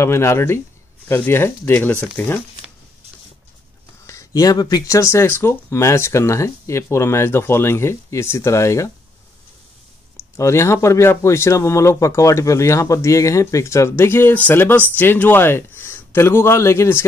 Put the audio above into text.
मैंने ऑलरेडी कर दिया है, देख ले सकते हैं। यहाँ पे पिक्चर से इसको मैच करना है, ये पूरा match the following है, ये इसी तरह आएगा। और यहाँ पर भी आपको इच्छिना बोम्मलो पक्कवाटी पहलू यहाँ पर दिए गए हैं पिक्चर। देखिए सिलेबस चेंज हुआ है तेलुगु का, लेकिन इसके।